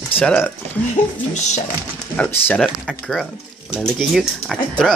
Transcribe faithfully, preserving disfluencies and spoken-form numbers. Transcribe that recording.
Shut up. You shut up. I don't shut up. I grew up. When I look at you, I throw.